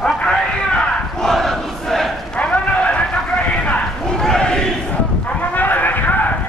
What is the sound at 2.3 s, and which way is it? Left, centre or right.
Run, left.